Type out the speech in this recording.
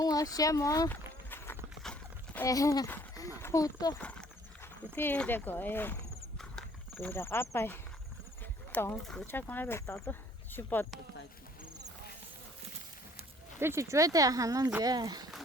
Siab muab hu tuaj, kuv thiaj tias kom kuv rov qab pais tos kuv tshaj koob laib pais tos tuaj tsis pom. Twb tsis tsuab tias has no ntxiv.